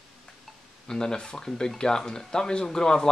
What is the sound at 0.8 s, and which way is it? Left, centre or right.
Speech, centre.